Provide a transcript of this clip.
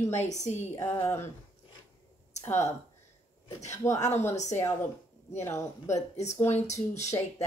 You may see, well, I don't want to say all of, you know, but it's going to shake the